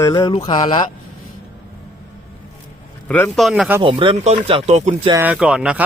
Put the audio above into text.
เลิกลูกค้าละ เริ่มต้นนะครับผมเริ่มต้นจากตัวกุญแจก่อนนะครับ